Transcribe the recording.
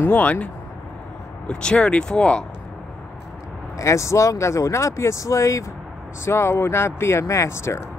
One, with charity for all. As long as I will not be a slave, so I will not be a master.